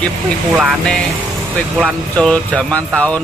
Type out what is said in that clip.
Iki pikulane, pikulan cul zaman tahun.